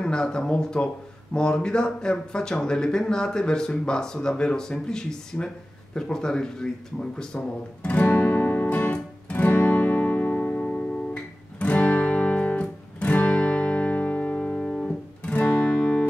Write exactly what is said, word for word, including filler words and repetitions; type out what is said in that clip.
Pennata molto morbida e facciamo delle pennate verso il basso davvero semplicissime per portare il ritmo in questo modo.